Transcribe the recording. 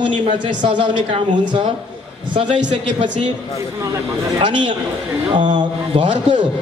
मुनिमा चाहिँ सजाउने काम हुन्छ। सजाइसकेपछि अनि घरको।